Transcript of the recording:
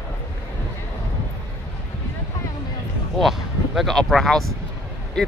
哇，那个 Opera House 一。